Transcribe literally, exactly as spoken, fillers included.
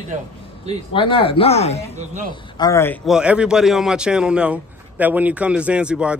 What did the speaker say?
Please. Why not? Nah. No. All right. Well, everybody on my channel know that when you come to Zanzibar,